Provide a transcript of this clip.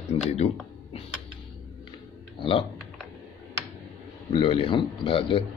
نزيدو، voilà، نبلو عليهم بهذا.